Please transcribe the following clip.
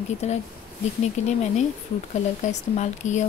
की तरह दिखने के लिए मैंने फ्रूट कलर का इस्तेमाल किया।